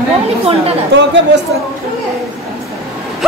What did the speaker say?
তোকে বসতে।